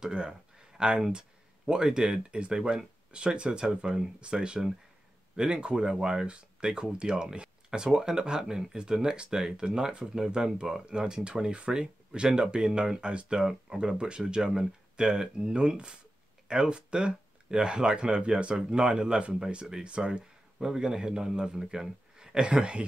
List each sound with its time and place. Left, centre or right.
0.0 s speech: right
20.5 s speech: centre